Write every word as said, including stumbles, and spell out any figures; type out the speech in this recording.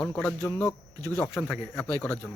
On করার জন্য কিছু কিছু অপশান থাকে অ্যাপ্লাই করার জন্য।